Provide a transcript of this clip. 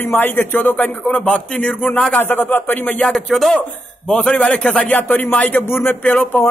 माई के चोदो कहीं कोनो भक्ति निर्गुण ना गा सकत बा तोरी मैया के चोदो। भोसड़ी वाले खेसरिया तोरी माई के बूर में पेड़ो पवन।